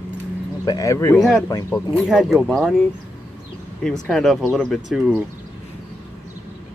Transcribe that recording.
But everyone was playing Pokemon We had Go. Giovanni. He was kind of a little bit too.